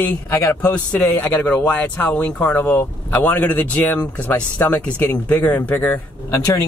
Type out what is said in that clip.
I got a post today. I got to go to Wyatt's Halloween Carnival. I want to go to the gym because my stomach is getting bigger and bigger. I'm turning